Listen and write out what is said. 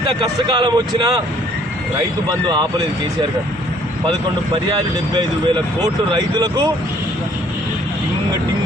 కష్టకాలం వచ్చినా రైతు బంధు ఆపలేదు కేసీఆర్ గారు. 11 పర్యాలు 75,000 కోట్లు రైతులకు టింగ్ టింగ్.